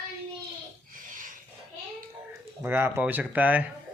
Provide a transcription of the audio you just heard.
बघा, पाहू शकताय.